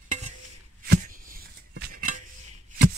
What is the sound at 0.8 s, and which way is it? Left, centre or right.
Chopping, right.